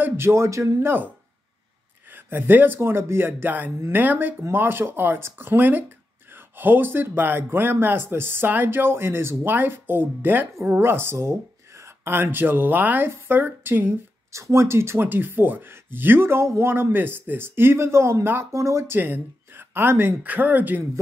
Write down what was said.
Georgia know that there's going to be a dynamic martial arts clinic hosted by Grandmaster Saijo and his wife, Odette Russell, on July 13th, 2024. You don't want to miss this. Even though I'm not going to attend, I'm encouraging